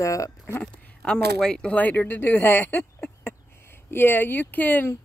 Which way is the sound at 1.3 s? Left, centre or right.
Centre.